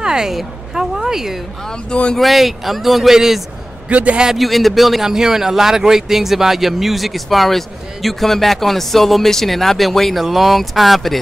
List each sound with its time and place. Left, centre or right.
0.0 s speech: centre
1.7 s speech: centre
2.1 s a man's voice: centre
3.9 s a man's voice: right
4.4 s a man's voice: centre